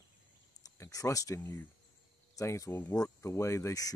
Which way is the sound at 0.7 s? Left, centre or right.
Left.